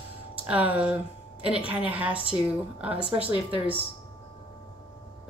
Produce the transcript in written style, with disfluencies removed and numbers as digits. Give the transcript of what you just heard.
And it kind of has to, especially if there's